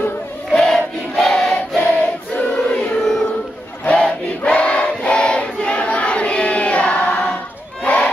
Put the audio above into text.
Happy birthday to you. Happy birthday, dear Maria.